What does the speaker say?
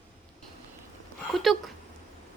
구독!